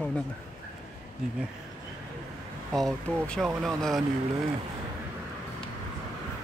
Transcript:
漂亮的，里面好多漂亮的女人。